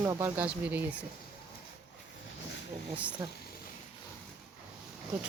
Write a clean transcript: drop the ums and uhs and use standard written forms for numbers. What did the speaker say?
আবার গাছ বেড়ে গেছে অবস্থা। তো।